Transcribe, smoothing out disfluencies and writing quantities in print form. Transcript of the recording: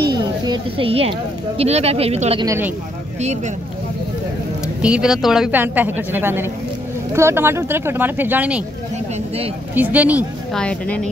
फिर ते सही ऐ। किन्ने दा पेआ फिर बी तोड़ा, किन्ने लेई? 30 रपेऽ दा। 30 रपेऽ दा तोड़ा बी भैन पैसे खर्चने पैंदे ने। खलो टमाटर उत्ते रक्खेओ, टमाटर फिर जाने नेईं। नेईं फिसदे। फिसदे निं, टाइट ने नेईं।